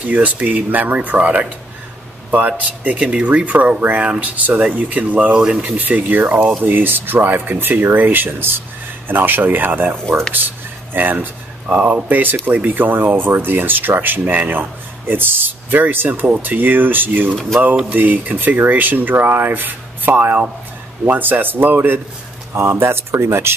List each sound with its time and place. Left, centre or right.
0.1 s speech: right
5.6 s speech: right